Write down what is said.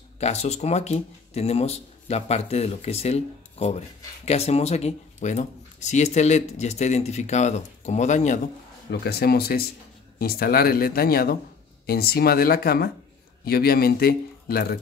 Casos como aquí tenemos la parte de lo que es el cobre. ¿Qué hacemos aquí? Bueno, si este LED ya está identificado como dañado, lo que hacemos es instalar el LED dañado encima de la cama y obviamente la